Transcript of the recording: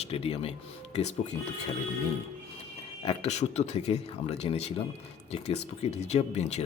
স্টেডিয়ামে ক্রেসপো কিন্তু খেলেননি। একটা সূত্র থেকে আমরা জেনেছিলাম যে ক্রেসপোকে রিজার্ভ বেঞ্চে।